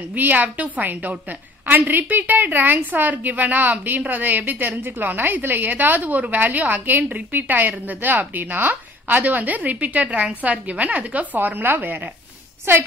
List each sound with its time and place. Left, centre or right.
0.1 s a woman's voice: right
12.7 s a woman's voice: right